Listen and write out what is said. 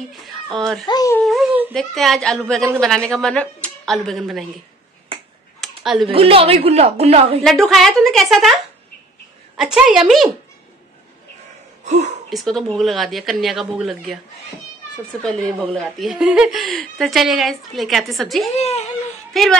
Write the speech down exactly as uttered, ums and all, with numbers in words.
और देखते हैं आज आलू बैंगन बनाने का मन है, आलू बैंगन बनाएंगे। आलू बैंगन गुन्ना आ गई, गुन्ना गुन्ना आ गई। लड्डू खाया तूने, कैसा था? अच्छा यमी। इसको तो भोग लगा दिया, कन्या का भोग लग गया, सबसे पहले ये भोग लगाती है। तो चलिए गाइस लेके आते सब्जी फिर।